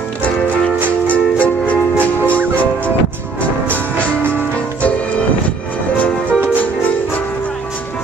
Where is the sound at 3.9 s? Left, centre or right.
Left.